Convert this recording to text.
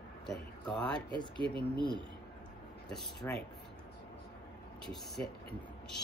That God is giving me the strength to sit and